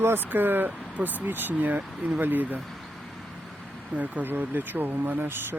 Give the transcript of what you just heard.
Ласка, посвідчення інваліда. Ну, я кажу, «А для чого? У мене ж